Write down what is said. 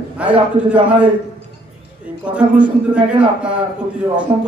ভাই, আপনি যদি আমার এই কথাগুলো শুনতে থাকেন, আপনার প্রতি অসংখ্য।